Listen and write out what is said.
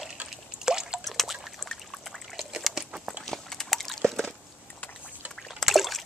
(no speech)